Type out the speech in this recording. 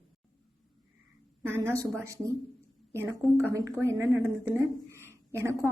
நான் தான் சுபாஷினி. எனக்கும் கவின்க்கும் என்ன நடந்ததுன்னு எனக்கும்.